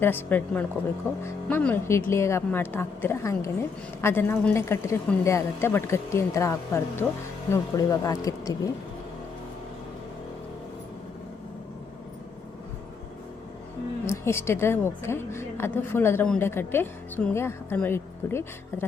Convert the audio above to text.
ಥರ ಸ್ಪ್ರೆಡ್ ಮಾಡ್ಕೋಬೇಕು. ಮಾಮೂಲಿ ಇಡ್ಲಿ ಮಾಡ್ತಾ ಹಾಕ್ತೀರ ಹಾಗೇ ಅದನ್ನು ಉಂಡೆ ಕಟ್ಟಿದ್ರೆ ಉಂಡೆ ಆಗುತ್ತೆ, ಬಟ್ ಗಟ್ಟಿ ಒಂಥರ ಆಗಬಾರ್ದು. ನೋಡ್ಕೊಳ್ಳಿ, ಇವಾಗ ಹಾಕಿರ್ತೀವಿ. ಇಷ್ಟಿದ್ರೆ ಓಕೆ. ಅದು ಫುಲ್ ಅದರ ಉಂಡೆ ಕಟ್ಟಿ ಸುಮ್ಮನೆ ಅದ್ರ ಮೇಲೆ ಇಟ್ಬಿಡಿ. ಅದರ.